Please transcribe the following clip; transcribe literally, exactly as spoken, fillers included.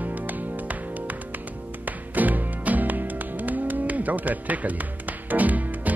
Mm, don't that tickle you?